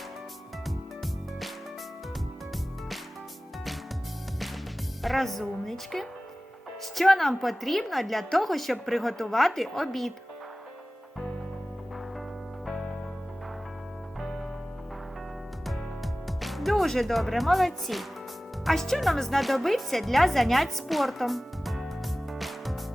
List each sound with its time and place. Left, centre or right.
0.6 s music: centre
5.0 s speech: centre
14.2 s music: centre
16.2 s music: centre
18.6 s speech: centre
22.3 s music: centre